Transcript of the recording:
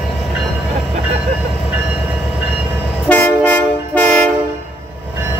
(no speech)